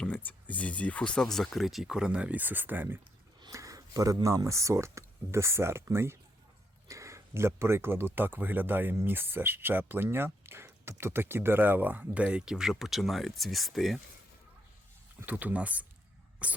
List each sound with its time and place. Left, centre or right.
0.0 s speech: left; by 3.0 s right
3.5 s a sound: right
4.4 s speech: right; by 14.0 s centre
15.3 s speech: right